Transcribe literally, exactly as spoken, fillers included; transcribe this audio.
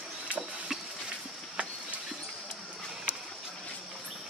(no speech)